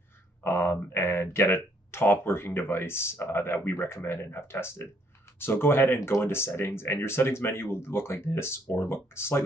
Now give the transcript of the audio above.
and get a top working device that we recommend and have tested. So go ahead and go into settings, and your settings menu will look like this or look slightly